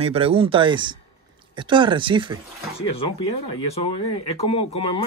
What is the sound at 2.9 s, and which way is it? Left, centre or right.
Speech, left.